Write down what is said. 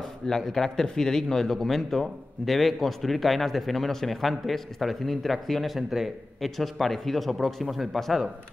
El carácter fidedigno del documento debe construir cadenas de fenómenos semejantes, estableciendo interacciones entre hechos parecidos o próximos en el pasado.